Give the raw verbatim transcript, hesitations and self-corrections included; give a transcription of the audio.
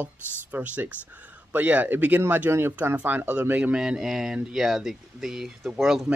First six. But yeah, it began my journey of trying to find other Mega Man, and yeah, the, the, the world of Mega